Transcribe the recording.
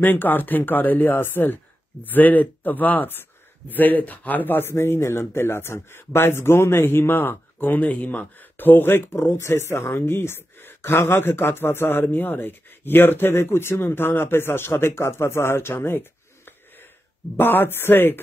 Մենք արդեն կարելի ասել ձեր այդ տված, ձեր այդ հարվածներին էլ ընտելացանք, բայց գոնե հիմա, գոնե հիմա թողեք պրոցեսը հանգիստ, քաղաքը կաթվածահար մի արեք, երթևեկությունը ընդհանրապես աշխատեք կաթվածահար չանեք, բացեք։